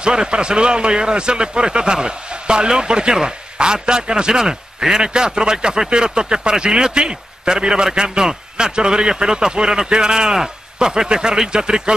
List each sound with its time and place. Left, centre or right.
0.0 s a man's voice: right